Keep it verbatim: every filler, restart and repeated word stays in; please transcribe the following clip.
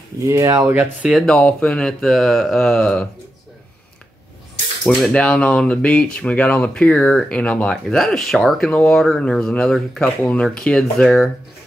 Yeah, we got to see a dolphin at the, uh, we went down on the beach and we got on the pier, and I'm like, is that a shark in the water? And there was another couple and their kids there.